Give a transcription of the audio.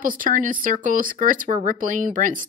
Turned in circles, skirts were rippling. Brent